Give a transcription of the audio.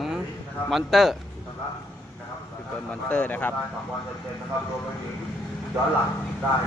มอนเตอร์ เป็นมอนเตอร์นะครับ ย้อนหลังได้